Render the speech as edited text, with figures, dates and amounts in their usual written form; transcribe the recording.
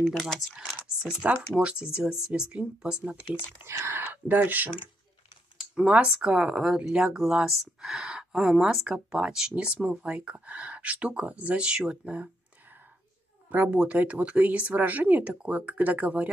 Давать состав, можете сделать себе скрин, посмотреть. Дальше. Маска для глаз. Маска патч, несмывайка. Штука зачетная. Работает. Вот есть выражение такое, когда говорят,